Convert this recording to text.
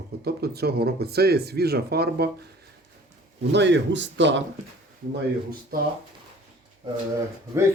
Тобто цього року це є свіжа фарба, вона є густа. Вона є густа.